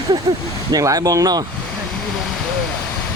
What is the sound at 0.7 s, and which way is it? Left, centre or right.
Speech, right.